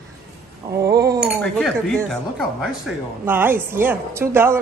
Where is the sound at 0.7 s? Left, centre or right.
Centre.